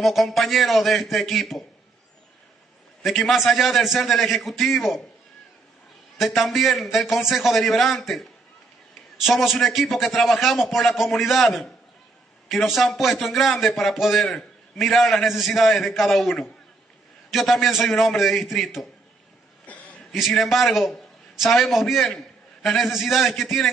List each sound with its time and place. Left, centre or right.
0.0 s a man's voice: centre
3.0 s a man's voice: centre
6.1 s a man's voice: centre
19.6 s a sound: centre
20.1 s a man's voice: centre